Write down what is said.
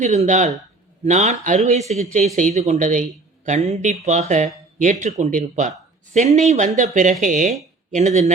இருந்தால் நான் அறுவை சிகிச்சை செய்து கொண்டதை கண்டிப்பாக ஏற்றுக்கொண்டிருப்பார். சென்னை வந்த பிறகே எனது.